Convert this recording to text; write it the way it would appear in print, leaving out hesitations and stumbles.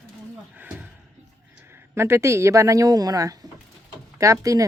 มันไปติอยู่บ้านนายุงมันว่ะ กลับตี 1